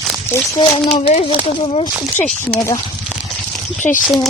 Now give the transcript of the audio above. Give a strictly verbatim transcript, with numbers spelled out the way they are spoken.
Jest tyle nowych, że to po prostu przejść nie da. Przejść się nie.